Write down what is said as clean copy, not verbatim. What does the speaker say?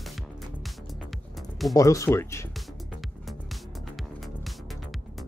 O Borrelsword.